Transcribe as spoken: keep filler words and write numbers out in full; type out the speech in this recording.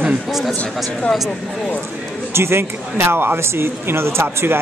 That's my personal best. Do you think now, obviously, you know, the top two guys.